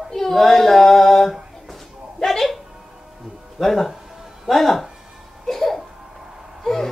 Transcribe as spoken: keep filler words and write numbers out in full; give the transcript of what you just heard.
Laila. Daddy. Laila. Laila.